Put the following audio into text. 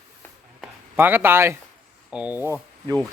ปลากระต่าย โอ้อยู่